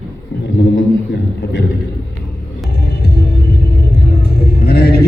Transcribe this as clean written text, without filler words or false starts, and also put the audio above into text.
വരണമെന്ന് ഞാൻ അഭ്യർത്ഥിക്കുന്നു. അങ്ങനെ എനിക്ക്.